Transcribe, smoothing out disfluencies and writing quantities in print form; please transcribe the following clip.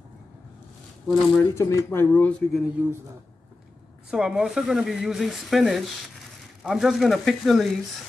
When I'm ready to make my rolls, we're going to use that. So I'm also going to be using spinach. I'm just going to pick the leaves.